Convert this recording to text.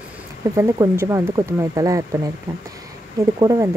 இப்போ வந்து கொஞ்சமாக வந்து கொத்தமல்லி தழை ஆட் பண்ணியிருக்கேன். இது கூட வந்து.